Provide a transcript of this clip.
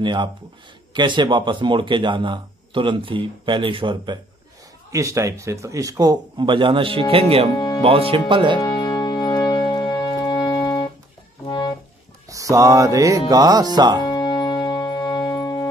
आप कैसे वापस मुड़ के जाना तुरंत ही पहले स्वर पे, इस टाइप से। तो इसको बजाना सीखेंगे हम, बहुत सिंपल है। सा रे गा सा।